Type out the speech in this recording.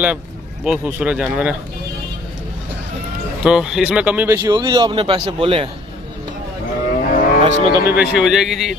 बहुत खूबसूरत जानवर है। तो इसमें कमी बेशी होगी जो आपने पैसे बोले हैं? इसमें कमी बेशी हो जाएगी जी।